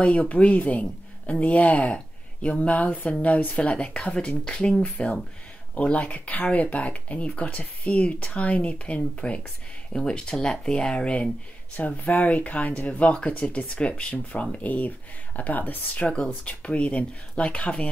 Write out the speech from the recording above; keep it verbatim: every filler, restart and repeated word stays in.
Way you're breathing and the air, your mouth and nose feel like they're covered in cling film or like a carrier bag, and you've got a few tiny pinpricks in which to let the air in. So a very kind of evocative description from Eve about the struggles to breathe in, like having